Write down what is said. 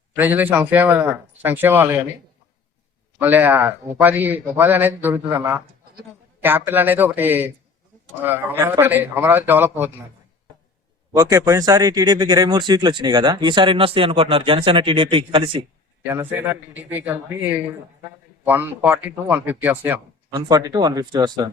ప్రజల సంక్షేమాలు కానీ మళ్ళీ ఉపాధి అనేది దొరుకుతుంది అన్న. క్యాపిటల్ అనేది ఒకటి అమరావతి డెవలప్ అవుతుంది. ఓకే, పోయినసారి టీడీపీకి 23 సీట్లు వచ్చినాయి కదా, ఈసారి ఎన్ని వస్తాయి అనుకుంటున్నారు జనసేన టీడీపీ కలిసి? జనసేన టీడీపీ కలిపి 140 to 150 వస్తాయి. 140 to 150 వస్తుంది.